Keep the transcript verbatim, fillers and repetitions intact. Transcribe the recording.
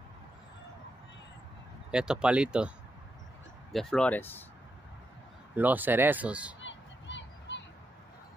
Estos palitos de flores, los cerezos.